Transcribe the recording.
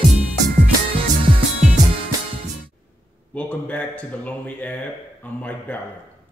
Welcome back to The Lonely Ab. I'm Mike Ballard.